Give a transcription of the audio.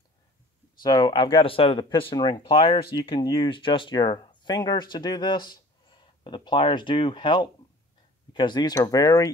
So I've got a set of the piston ring pliers. You can use just your fingers to do this, but the pliers do help because these are very